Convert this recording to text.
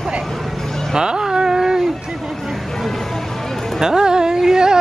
Hi. Hi, yeah.